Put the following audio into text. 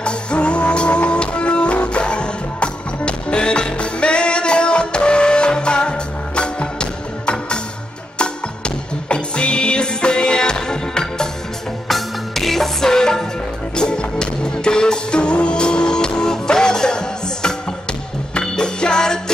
Algún lugar en el medio del mar existe ya y sé que tú podrás dejar.